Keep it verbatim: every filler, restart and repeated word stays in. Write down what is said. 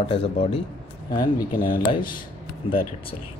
As a body, and we can analyze that itself.